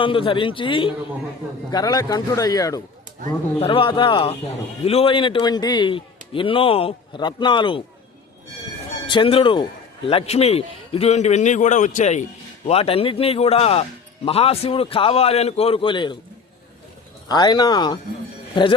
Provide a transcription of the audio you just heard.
ధరించి గరళ కంఠుడయ్యాడు. తర్వాత విలువైనటువంటి ఎన్నో రత్నాలు, చంద్రుడు, లక్ష్మి ఇటువంటివన్నీ కూడా వచ్చాయి. వాటన్నిటినీ కూడా మహాశివుడు కావాలి అని కోరుకోలేదు. ఆయన ప్రజ.